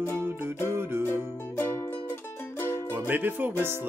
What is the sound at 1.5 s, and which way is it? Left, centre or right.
Music, left.